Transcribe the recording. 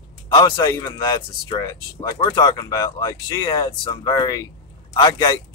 I would say even that's a stretch. Like, we're talking about, like, she had some very, I